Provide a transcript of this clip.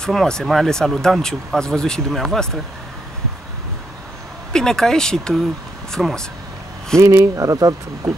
Frumoase, mai ales al lui Danciu, ați văzut și dumneavoastră. Bine că a ieșit frumos. Nini a arătat.